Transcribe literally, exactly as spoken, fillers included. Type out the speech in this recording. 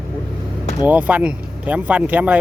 โอ้ฟันแถมฟันแถมอะไร